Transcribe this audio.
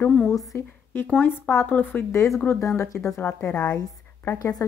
O mousse e com a espátula eu fui desgrudando aqui das laterais para que essa